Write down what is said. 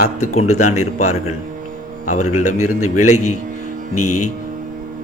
காத்து கொண்டுதான் இருப்பார்கள். அவர்களிடமிருந்து விலகி நீ.